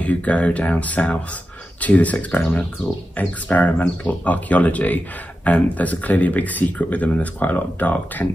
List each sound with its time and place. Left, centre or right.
0.0 s speech: left
3.2 s speech: left